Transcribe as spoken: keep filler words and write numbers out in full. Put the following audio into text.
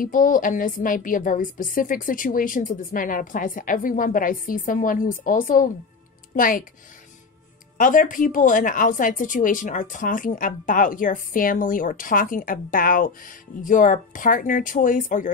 People, and this might be a very specific situation, so this might not apply to everyone, but I see someone who's also like other people in an outside situation are talking about your family or talking about your partner choice or your